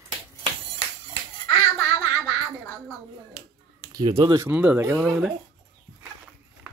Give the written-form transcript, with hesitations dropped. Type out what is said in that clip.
কি হতো সুন্দর দেখে মনে।